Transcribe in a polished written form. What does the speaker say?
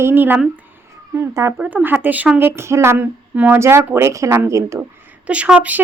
নিলাম। তারপরে তো ভাতের সঙ্গে খেলাম, মজা করে খেলাম কিন্তু। তো সব।